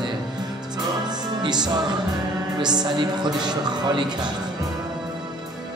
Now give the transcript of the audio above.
عیسی روی صلیب خودش رو خالی کرد.